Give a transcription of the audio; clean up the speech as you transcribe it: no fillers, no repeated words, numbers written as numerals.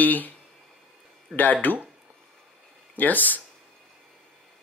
Dadu. Yes.